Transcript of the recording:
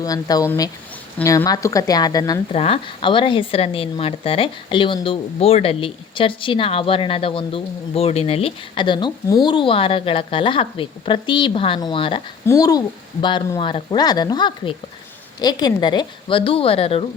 ಅಂತ ಒಮ್ಮೆ ಮಾತುಕತೆ ಆದ ನಂತರ ಅವರ ಹೆಸರನ್ನು ಏನು ಮಾಡ್ತಾರೆ, ಅಲ್ಲಿ ಒಂದು ಬೋರ್ಡಲ್ಲಿ, ಚರ್ಚಿನ ಆವರಣದ ಒಂದು ಬೋರ್ಡಿನಲ್ಲಿ ಅದನ್ನು 3 ವಾರಗಳ ಕಾಲ ಹಾಕಬೇಕು. ಪ್ರತಿ ಭಾನುವಾರ 3 ಭಾನುವಾರ ಕೂಡ ಅದನ್ನು ಹಾಕಬೇಕು. ಏಕೆಂದರೆ ವಧೂವರರು.